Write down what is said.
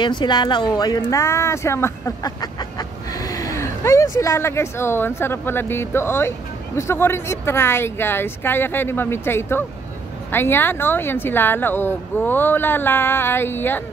Ayun si Lala, oh. Ayun na, si Amara. Ayun si Lala, guys, oh. Ang sarap pala dito, oy. Gusto ko rin i-try, guys. Kaya kaya ni Mami Cha ito? Ayan, oh. Yan si Lala, oh. Go, Lala. Ayan.